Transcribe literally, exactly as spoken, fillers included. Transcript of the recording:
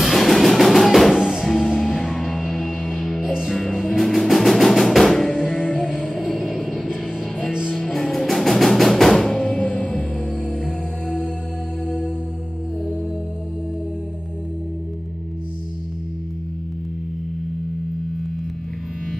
It's